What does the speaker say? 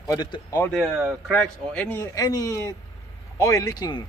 All the cracks or any oil leaking.